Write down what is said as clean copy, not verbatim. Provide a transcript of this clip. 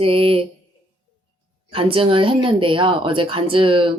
간증을 했는데요. 어제 간증.